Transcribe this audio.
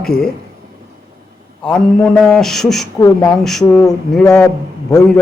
আনমনা শুষ্ক মাংস নীরব ভৈরব।